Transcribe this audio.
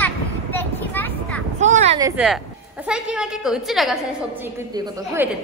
行ってきました。そうなんです。最近は結構うちらがね、そっち行くっていうこと増えて。